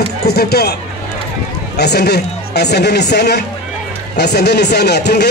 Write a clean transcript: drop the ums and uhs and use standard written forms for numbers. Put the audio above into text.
Kututoa. Asante, asanteni sana, asanteni sana. Tunge.